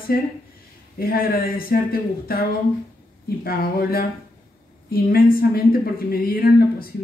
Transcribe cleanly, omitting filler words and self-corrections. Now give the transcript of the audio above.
Hacer es agradecerte, Gustavo y Paola, inmensamente porque me dieron la posibilidad.